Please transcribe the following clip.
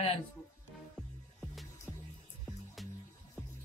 यार इसको।